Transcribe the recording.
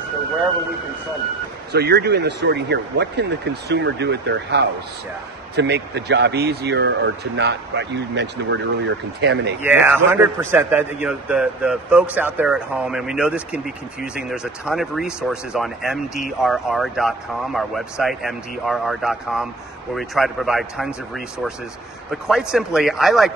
To wherever we can send it. So you're doing the sorting here. What can the consumer do at their house to make the job easier, or to not, you mentioned the word earlier, contaminate? Yeah, 100%. That, you know, the folks out there at home, and we know this can be confusing, there's a ton of resources on mdrr.com, our website, mdrr.com, where we try to provide tons of resources. But quite simply, I like